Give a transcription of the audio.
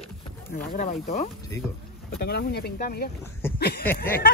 ¿Me va a grabar y todo? Chico. Pues tengo las uñas pintadas, mira.